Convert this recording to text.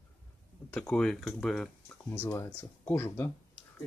Такой, как бы, как он называется, кожух, да?